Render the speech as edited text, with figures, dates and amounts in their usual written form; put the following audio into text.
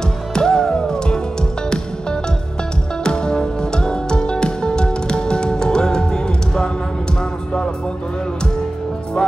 Dove de ti mi palma, mi mano sta alla punta dello.